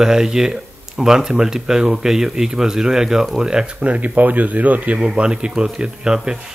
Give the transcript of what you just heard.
है ये 1 से मल्टीप्लाई होकर ये e की पावर 0 आएगा और एक्सपोनेंट की पावर जो 0 होती है वो 1 की इक्वल होती है। तो यहाँ पे।